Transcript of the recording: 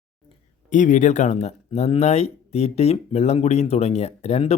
ഈ വീഡിയോയിൽ കാണുന്ന നന്നായി തീറ്റയും വെള്ളം കുടിയും തുടങ്ങിയ രണ്ട്.